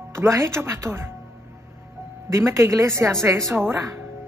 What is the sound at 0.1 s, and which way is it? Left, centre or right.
Speech, right.